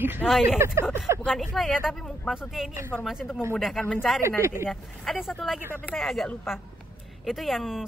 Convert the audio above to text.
Oh iya, itu bukan iklan ya, tapi maksudnya ini informasi untuk memudahkan mencari nantinya. Ada satu lagi tapi saya agak lupa. Itu yang